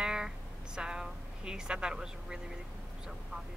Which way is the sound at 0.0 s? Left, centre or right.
Centre.